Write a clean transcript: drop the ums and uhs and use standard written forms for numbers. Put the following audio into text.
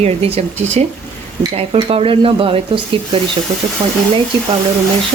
અડધી ચમચી છે. જાયફળ પાવડર ન ભાવે તો સ્કીપ કરી શકો છો, પણ ઇલાયચી પાવડર ઉમેરશો.